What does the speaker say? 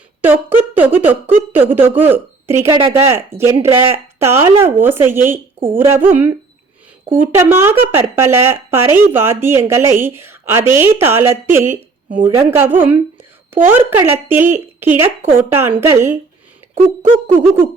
தொக்கு தொகு தொக்கு தொகு தொகு திரிகடக என்ற தாள ஓசையை கூறவும், கூட்டமாக பற்பல பறை வாத்தியங்களை அதே தாளத்தில் முழங்கவும், போர்க்களத்தில் கிழக்கோட்டான்கள் குக்கு குகு.